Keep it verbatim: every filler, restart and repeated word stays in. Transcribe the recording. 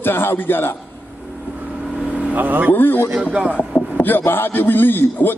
How we got out? Uh-huh. When we were, yeah, but how did we leave? What?